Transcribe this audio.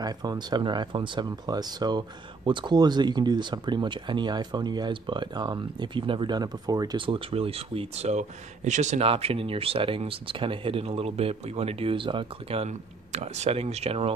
iPhone 7 or iPhone 7 Plus. So what's cool is that you can do this on pretty much any iPhone, you guys, but if you've never done it before, it just looks really sweet. So it's just an option in your settings. It's kind of hidden a little bit. What you want to do is click on settings, general.